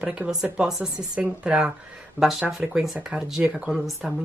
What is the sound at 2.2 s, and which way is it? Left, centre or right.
Speech, left.